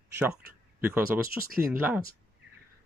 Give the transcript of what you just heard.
Shocked because I was just cleaning glass.